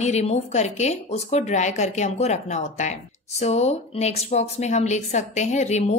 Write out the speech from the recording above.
Remove करके उसको dry करके हमको रखना होता है। So next box में हम लिख सकते हैं रिमूव।